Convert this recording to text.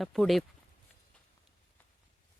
पुढे.